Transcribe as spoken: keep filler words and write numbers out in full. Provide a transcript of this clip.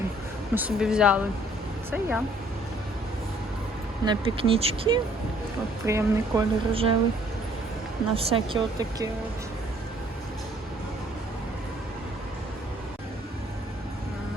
Ми собі взяли. Це я. На пікнічки. От приємний колір рожевий. На всякі отакі от.